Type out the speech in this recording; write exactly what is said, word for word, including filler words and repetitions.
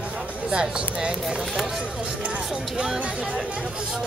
Duits, nee, nee, want Duitsland was, stond hij aan.